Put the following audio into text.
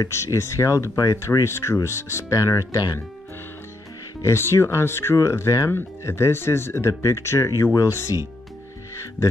Which is held by three screws, spanner 10. As you unscrew them, this is the picture you will see. The